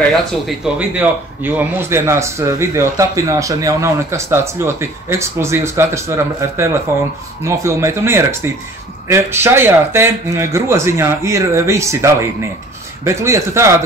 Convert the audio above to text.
Atsūtīt to video, jo mūsdienās video tapināšana jau nav nekas tāds ļoti ekskluzīvs, katrs varam ar telefonu nofilmēt un ierakstīt. Šajā te groziņā ir visi dalībnieki, bet lieta tāda,